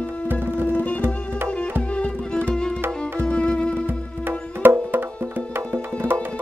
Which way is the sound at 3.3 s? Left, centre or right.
Left.